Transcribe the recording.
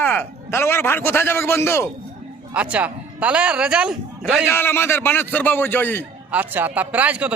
তাহলে ওর ভার কোথায় যাবে বন্ধু? আচ্ছা, তাহলে রেজাল্ট? রেজাল্ট আমাদের বানেশ্বর বাবু জয়ী। আচ্ছা, তা প্রাইস কত?